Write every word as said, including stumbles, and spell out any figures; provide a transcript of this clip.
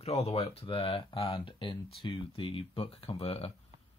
All the way up to there and into the buck converter.